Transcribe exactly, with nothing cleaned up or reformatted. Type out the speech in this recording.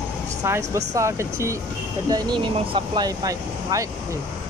Saiz besar, kecil, kedai ni memang supply pipe. Pipe ni.